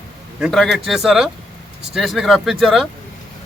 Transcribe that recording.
Interrogate చేశారా? స్టేషన్కి రప్పించారా?